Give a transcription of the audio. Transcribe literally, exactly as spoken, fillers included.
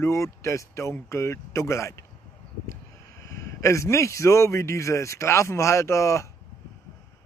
Absolutes Dunkel, Dunkelheit. Es ist nicht so wie diese Sklavenhalter.